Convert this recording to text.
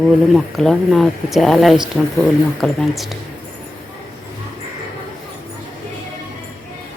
పూల మొక్కలు నాకు చాలా ఇష్టం, పూల మొక్కలు పెంచడం.